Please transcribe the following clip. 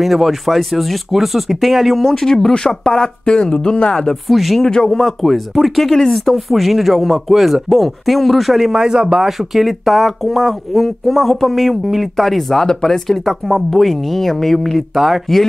Grindelwald faz seus discursos e tem ali um monte de bruxo aparatando do nada, fugindo de alguma coisa. Por que que eles estão fugindo de alguma coisa? Bom, tem um bruxo ali mais abaixo que ele tá com uma roupa meio militarizada, parece que ele tá com uma boininha meio militar, e ele